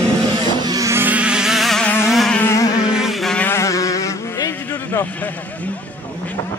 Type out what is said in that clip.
Eentje doet het nog.